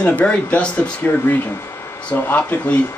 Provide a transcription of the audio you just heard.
In a very dust obscured region, so optically